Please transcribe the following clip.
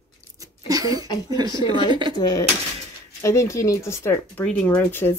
I think she liked it. I think you need to start breeding roaches.